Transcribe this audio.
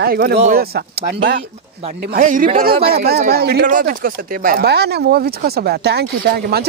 ఇగో నేను పోయేస్తా. బండి బండి. అయ్యా, ఇరిగిపోతుంది భయ, భయ, భయ, పెట్రోల్ పోపించుకొస్తా భయ. భయ, నేను పోపించుకొస్తా భయ. Thank you, thank you. మంచి.